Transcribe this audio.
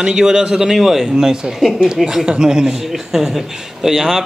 पानी की वजह से तो नहीं हुआ है? नहीं सर, नहीं। तो यहाँ।